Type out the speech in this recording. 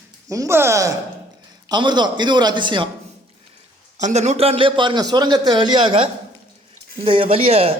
ரொம்ப அமிர்தம். இது ஒரு அதிசயம். அந்த நூற்றாண்டிலே பாருங்கள், சுரங்கத்தை வழியாக இந்த வழியை.